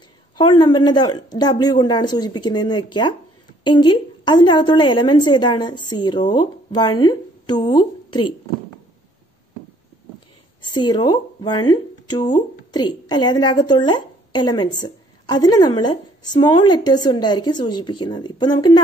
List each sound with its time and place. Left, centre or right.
0.4 s a woman's voice: centre
10.8 s speech: centre